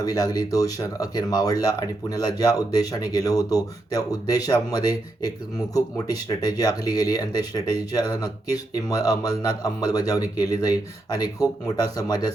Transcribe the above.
लागली. तो क्षण अखेर मावळला आणि पुण्याला ज्या उद्देशाने गेलो होतो त्या उद्देशामध्ये एक खूप मोठी स्ट्रॅटेजी आखली गेली आणि त्या स्ट्रॅटेजीच्या नक्कीच अंमलनात अंमलबजावणी केली जाईल आणि खूप मोठा समाजात.